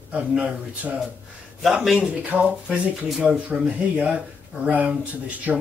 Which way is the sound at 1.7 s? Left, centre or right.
Centre.